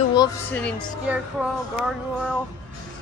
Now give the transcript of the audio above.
The wolf sitting scarecrow, gargoyle.